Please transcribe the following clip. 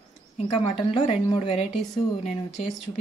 ఇంకా మటన్లో 2-3 వెరైటీస్ నేను చేసి చూపిస్తాను.